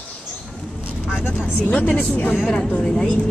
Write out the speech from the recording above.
Si no tenés un contrato de la isla.